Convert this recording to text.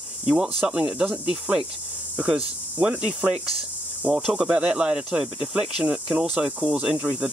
You want something that doesn't deflect, because when it deflects, well, I'll talk about that later too, but deflection can also cause injury to the